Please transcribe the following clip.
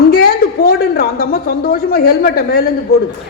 அங்கேருந்து போடுன்ற அந்த அம்மா சந்தோஷமா ஹெல்மெட்டை மேலேருந்து போடுது.